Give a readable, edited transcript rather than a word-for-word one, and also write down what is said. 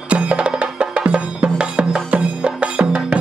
(no speech)